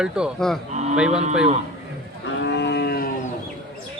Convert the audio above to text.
2 515.